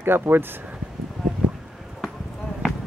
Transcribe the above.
Upwards.